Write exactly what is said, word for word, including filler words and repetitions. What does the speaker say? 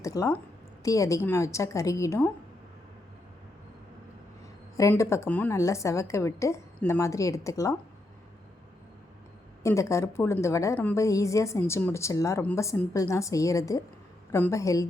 எடுத்துக்கலாம். தீ அதிகமாக வச்சா கருகிடும். ரெண்டு பக்கமும் நல்லா செவக்க விட்டு இந்த மாதிரி எடுத்துக்கலாம். இந்த கருப்பு உளுந்து வடை ரொம்ப ஈஸியாக செஞ்சு முடிச்சிடலாம். ரொம்ப சிம்பிள் தான் செய்கிறது, ரொம்ப ஹெல்தி.